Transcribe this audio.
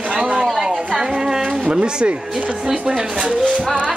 Oh, man. Let me see. You should sleep with him now.